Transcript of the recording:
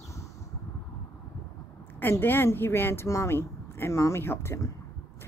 And then he ran to Mommy, and Mommy helped him.